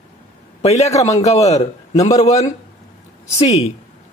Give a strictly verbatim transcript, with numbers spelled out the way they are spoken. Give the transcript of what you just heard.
पहिल्या क्रमांकावर number one C.